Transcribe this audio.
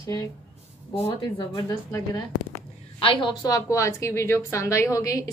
बहुत ही ज़बरदस्त लग रहा है। I hope so आपको आज की वीडियो पसंद आई होगी।